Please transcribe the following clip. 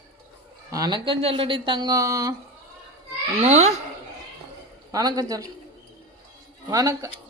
வணக்கம் சொல்லுடி தங்கம். அம்மா வணக்கம் சொல். வணக்கம்.